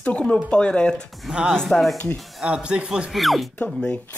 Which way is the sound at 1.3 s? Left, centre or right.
Centre.